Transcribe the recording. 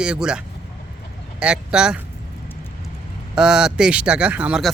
এগুলা একটা 23 টাকা। আমার কাছে।